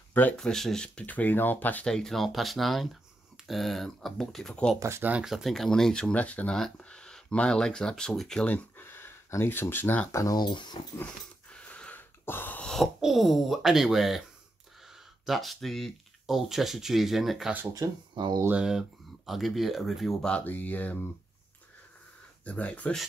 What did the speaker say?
Breakfast is between 8:30 and 9:30. I booked it for 9:15 because I think I'm going to need some rest tonight. My legs are absolutely killing. I need some snap and all. Oh, anyway, that's the Old Cheshire Cheese Inn at Castleton. I'll give you a review about the breakfast.